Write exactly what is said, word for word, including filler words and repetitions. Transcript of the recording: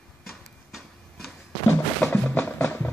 (no speech)